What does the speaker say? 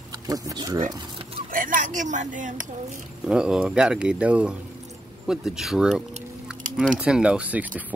What the drip? Better not get my damn toes. Uh-oh, gotta get those. With the drip. Nintendo 64.